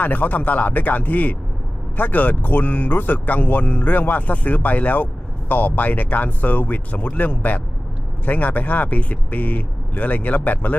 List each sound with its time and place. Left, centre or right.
0.0 s speech: left